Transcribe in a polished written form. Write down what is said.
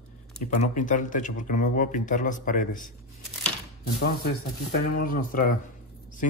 Y para no pintar el techo, porque nomás voy a pintar las paredes. Entonces aquí tenemos nuestra